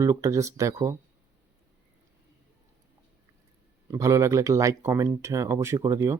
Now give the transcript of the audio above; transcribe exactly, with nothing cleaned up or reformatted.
লুকটা জাস্ট দেখো। ভালো লাগলে একটা লাইক, কমেন্ট অবশ্যই করে দিও।